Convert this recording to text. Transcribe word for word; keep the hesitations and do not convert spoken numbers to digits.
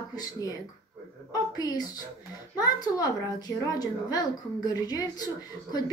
U snijegu. O piscu. Mato Lovrak je rođen u Velikom Grđevcu kod.